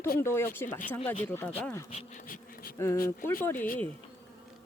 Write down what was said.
통도 역시 마찬가지로다가 꿀벌이.